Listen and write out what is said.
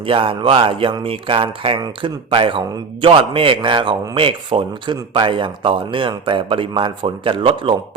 ญาณว่ายังมีการแทงขึ้นไปของยอดเมฆนะของเมฆฝนขึ้นไปอย่างต่อเนื่อง แต่ปริมาณฝนจะลดลง